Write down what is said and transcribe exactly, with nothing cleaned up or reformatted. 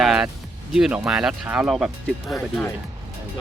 ยื่นออกมาแล้วเท้าเราแบบจึกเข้าไปพอดีนะ